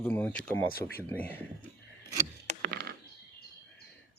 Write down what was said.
Думаю, чи КАМАЗ обхідний.